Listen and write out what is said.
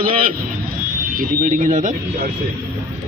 किती बिल्डिंग जातात? 400.